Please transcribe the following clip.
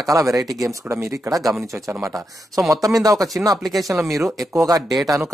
రకాల variety games కూడా మీరు ఇక్కడ గమనించవచ్చు అనమాట. సో మొత్తం మీద ఒక చిన్న అప్లికేషన్ లో మీరు ఎక్కువగా డేటాను